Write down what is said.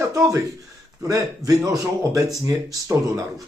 Światowych, które wynoszą obecnie 100 dolarów.